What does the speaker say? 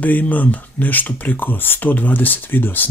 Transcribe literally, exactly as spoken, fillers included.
Imam nešto preko sto dvadeset video.